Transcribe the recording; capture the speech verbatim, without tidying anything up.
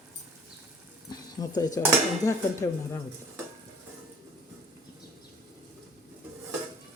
आता याच्यावर आपण झाकण ठेवणार आहोत.